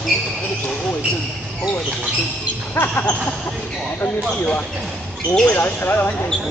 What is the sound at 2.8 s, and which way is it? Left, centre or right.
Speech, left.